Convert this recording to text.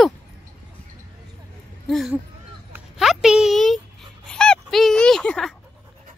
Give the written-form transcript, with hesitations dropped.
Happy happy.